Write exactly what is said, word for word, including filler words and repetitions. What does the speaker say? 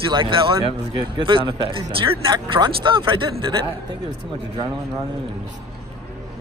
You like that one? Yeah, it was good. Good But sound effects. Did your neck crunch though? Probably didn't, did it? I think there was too much adrenaline running and just.